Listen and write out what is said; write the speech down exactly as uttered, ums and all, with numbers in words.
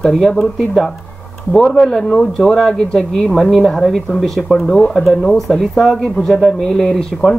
ಕರಿಯ ಬರುತ್ತಿದ್ದ. ಬೋರ್ವೆಲ್ ಅನ್ನು ಜೋರಾಗಿ ಜಗ್ಗಿ ಮಣ್ಣಿನ ಹರವಿ ತುಂಬಿಸಿಕೊಂಡು ಅದನ್ನು ಸಲೀಸಾಗಿ ಭುಜದ ಮೇಲೇರಿಸಿಕೊಂಡು.